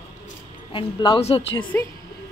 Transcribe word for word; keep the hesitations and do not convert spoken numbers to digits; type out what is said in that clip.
And blouse వచ్చేసి.